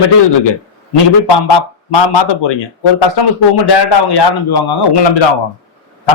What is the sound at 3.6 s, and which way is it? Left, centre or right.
Speech, left.